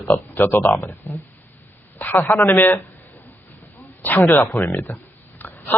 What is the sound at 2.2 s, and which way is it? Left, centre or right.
Speech, left.